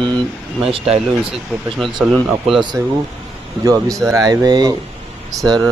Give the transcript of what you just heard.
मैं Stylo insect professional salon Akola से हूँ। जो अभी सर आए हुए हैं सर।